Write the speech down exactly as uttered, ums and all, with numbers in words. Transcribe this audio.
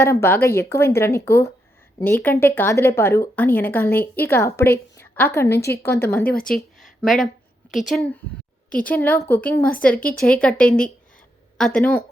బాగా ఎక్కువైందిరా నీకు, నీకంటే కాదులే పారు అని వెనకాలనే ఇక అప్పుడే అక్కడి నుంచి కొంతమంది వచ్చి, మేడం కిచెన్ కిచెన్లో కుకింగ్ మాస్టర్కి చేయి కట్టేంది, అతను.